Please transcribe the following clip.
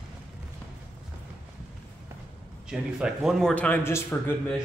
Genuflect one more time just for good measure.